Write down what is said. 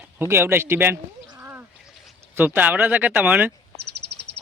હું કેવું દ્રષ્ટિબેન, સોંપતા આવડે છે કે તમને?